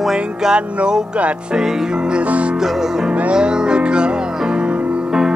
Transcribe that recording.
Ain't got no guts, eh, Mr. America?